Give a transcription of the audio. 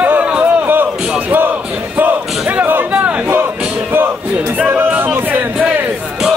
Y se lo damos en 3, 2.